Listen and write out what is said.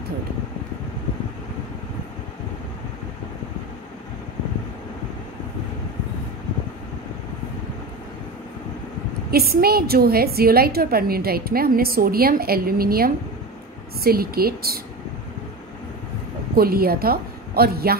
इसमें जो है जिओलाइट और परम्यूटाइट में हमने sodium aluminium silicate को लिया था और यहाँ।